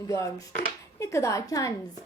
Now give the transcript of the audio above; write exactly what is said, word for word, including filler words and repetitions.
Görmüştük. Ne kadar kendinizi